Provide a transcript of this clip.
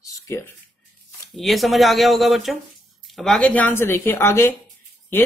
square. ये समझ आ गया होगा बच्चों। अब आगे ध्यान से देखिए, आगे ये।